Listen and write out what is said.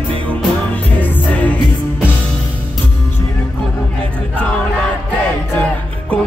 Mais au moins j'essaie. J'ai le chronomètre dans la tête.